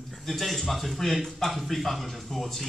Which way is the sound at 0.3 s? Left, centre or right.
Centre.